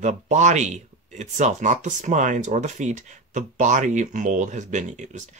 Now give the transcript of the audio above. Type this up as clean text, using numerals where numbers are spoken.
The body itself, not the spines or the feet, the body mold has been used.